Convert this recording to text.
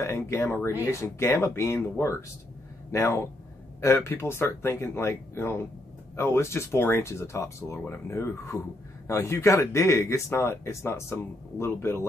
And gamma radiation, gamma being the worst. Now, people start thinking like, you know, oh, it's just 4 inches of topsoil or whatever. No, now you got to dig. It's not some little bit of